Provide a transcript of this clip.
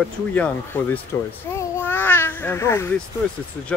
Too young for these toys. And all these toys, it's